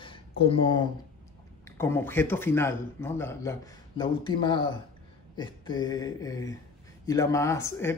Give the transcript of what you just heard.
Como objeto final, ¿no? La última y la más